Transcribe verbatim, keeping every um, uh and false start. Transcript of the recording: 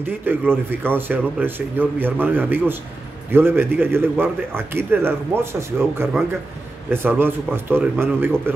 Bendito y glorificado sea el nombre del Señor, mis hermanos y amigos. Dios les bendiga, Dios les guarde. Aquí de la hermosa ciudad de Bucaramanga, les saluda su pastor, hermano amigo Pedro.